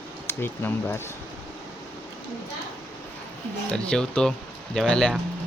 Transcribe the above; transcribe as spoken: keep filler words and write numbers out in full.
एक नंबर. तर जेवतो, जेवायला.